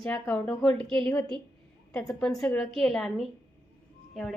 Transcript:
Account hold केली होती, त्याचं पण सगळं केलं आम्ही. एवढ्या.